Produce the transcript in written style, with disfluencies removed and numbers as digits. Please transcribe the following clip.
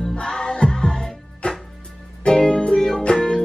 My life.